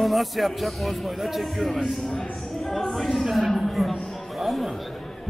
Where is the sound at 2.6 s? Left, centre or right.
Centre.